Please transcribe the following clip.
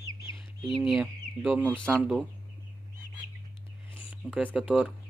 Linie Domnul Sandu, un crescător.